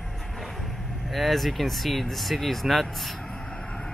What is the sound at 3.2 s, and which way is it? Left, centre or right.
Vehicle, centre.